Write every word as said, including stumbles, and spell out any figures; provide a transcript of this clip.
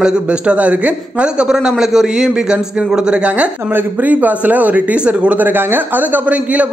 நம்மளுக்கு பெஸ்ட்டாக தான் இருக்கு. அதுக்கப்புறம் நம்மளுக்கு ஒரு EMP gun skin கொடுத்துருக்காங்க. நம்மளுக்கு ப்ரீ பாஸ்ல ஒரு டிஷர்ட் கொடுத்துருக்காங்க. அதுக்கப்புறம் கீழே.